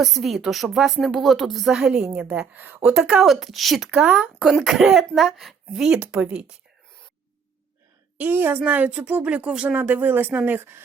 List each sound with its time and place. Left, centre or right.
0.0 s a woman's voice: centre
2.2 s speech: centre
2.9 s a woman's voice: centre
4.0 s a woman's voice: centre
8.2 s a woman's voice: right